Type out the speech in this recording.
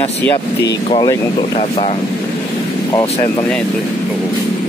Siap di calling untuk datang. Call centernya itu.